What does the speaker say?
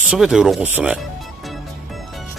すべて鱗っすね。